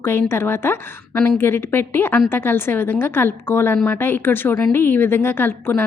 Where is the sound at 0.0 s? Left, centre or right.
Left.